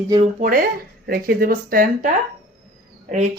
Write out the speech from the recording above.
ফ্রিজের উপরে রেখে দেবো স্ট্যান্ডটা রেখে।